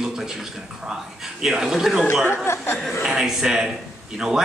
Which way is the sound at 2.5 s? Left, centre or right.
Left.